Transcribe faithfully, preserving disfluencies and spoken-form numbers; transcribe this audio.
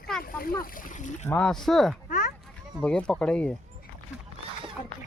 मास बघे पकडाय.